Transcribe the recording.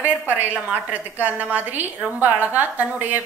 வரவேற்பறையில் மாட்டுறதுக்கு அந்த மாதிரி ரொம்ப அழகாக தன்னுடைய